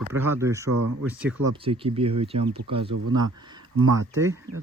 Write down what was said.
Пригадую, що ось ці хлопці, які бігають, я вам показував, вона мати.